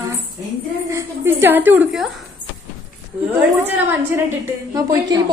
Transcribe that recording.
Start കൊടുക്കുക. മനുഷ്യനായിട്ടിട്ട്. പോയിക്കേ.